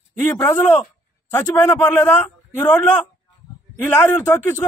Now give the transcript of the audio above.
ఈ ప్రజలు చచ్చిపోయినా పర్లేదా? ఈ రోడ్లో ఈ లారీలు తొక్కించుకో.